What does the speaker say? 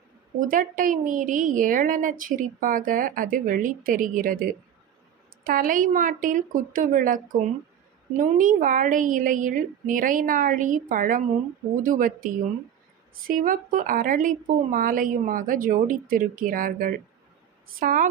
உதட்டை மீறி ஏளனச் சிரிப்பாக அது வெளித்தெரிகிறது. தலைமாட்டில் குத்துவிளக்கும் நுனி வாழை இலையில் நிறைநாழி பழமும் ஊதுபத்தியும் சிவப்பு அரளிப்பூ மாலையுமாக ஜோடித்திருக்கிறார்கள்.